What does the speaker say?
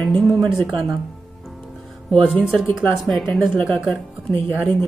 Ending moments गाना। वो Ashwin sir की क्लास में अटेंडेंस लगाकर अपनी यारी।